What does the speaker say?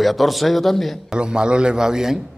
Voy a torcer yo también. A los malos les va bien.